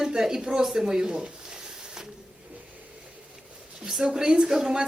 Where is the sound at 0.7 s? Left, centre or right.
Centre.